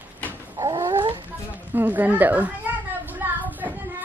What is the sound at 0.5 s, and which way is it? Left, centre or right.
Cat, right.